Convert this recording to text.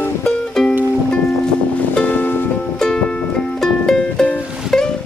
(no speech)